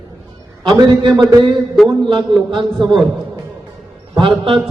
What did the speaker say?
अमेरिकेमध्ये 2 लाख लोकांसमोर भारताचा.